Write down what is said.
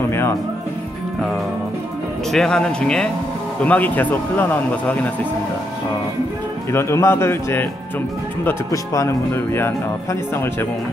놓으면 주행하는 중에 음악이 계속 흘러나오는 것을 확인할 수 있습니다. 이런 음악을 이제 좀 더 듣고 싶어 하는 분들을 위한 편의성을 제공.